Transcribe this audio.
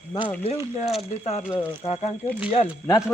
ના, મેં લે લે તાર કાકા કે લઈ આલ. ના.